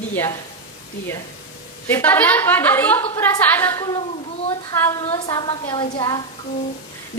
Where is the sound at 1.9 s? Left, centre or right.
Centre.